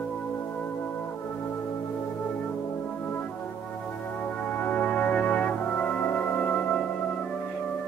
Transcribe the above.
(no speech)